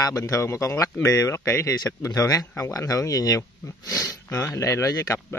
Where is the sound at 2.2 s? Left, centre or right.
Left.